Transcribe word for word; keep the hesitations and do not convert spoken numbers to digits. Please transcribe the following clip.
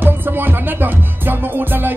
Bounce one another. Girl, me older like.